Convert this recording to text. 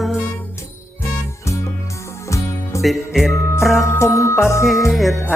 11พระคมประเภท